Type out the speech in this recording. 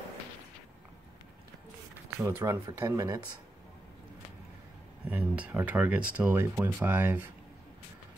So it's run for 10 minutes, and our target's still 8.5.